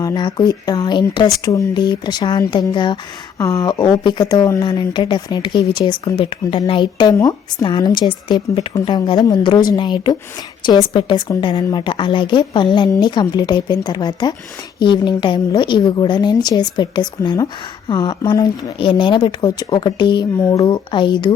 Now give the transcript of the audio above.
నాకు ఇంట్రెస్ట్ ఉండి ప్రశాంతంగా ఓపికతో ఉన్నానంటే డెఫినెట్గా ఇవి చేసుకుని పెట్టుకుంటాను. నైట్ టైము స్నానం చేసి దీపం పెట్టుకుంటాం కదా, ముందు రోజు నైట్ చేసి పెట్టేసుకుంటాను అనమాట. అలాగే పనులన్నీ కంప్లీట్ అయిపోయిన తర్వాత ఈవినింగ్ టైంలో ఇవి కూడా నేను చేసి పెట్టేసుకున్నాను. మనం ఎన్నైనా పెట్టుకోవచ్చు, 1, 3, 5.